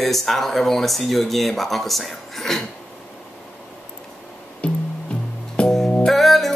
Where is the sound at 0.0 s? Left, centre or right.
Centre.